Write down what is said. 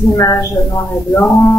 Images noir et blanc.